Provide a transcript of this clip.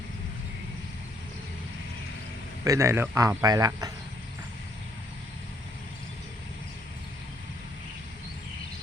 ไปไหนแล้วอ้าวไปละ